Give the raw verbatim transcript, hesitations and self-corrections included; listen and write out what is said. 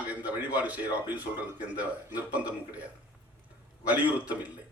இந்த வழிபாடு செய்கிறோம் அப்படின்னு சொல்றதுக்கு எந்த நிர்பந்தமும் கிடையாது, வலியுறுத்தம் இல்லை.